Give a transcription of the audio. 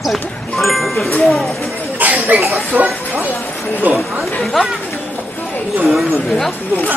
풍선 샀어? 풍선. 이거? 풍선 왜 안 산대? 이거? 풍선.